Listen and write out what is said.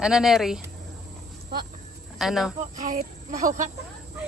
Ano, Neri? Po. Ano? Po, kahit bawat.